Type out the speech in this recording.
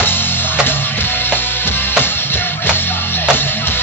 (no speech)